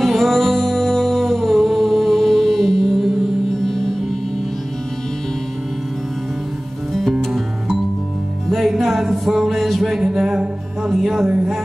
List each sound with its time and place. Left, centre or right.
0.0 s music: centre
7.3 s music: centre
10.0 s music: centre
11.2 s music: right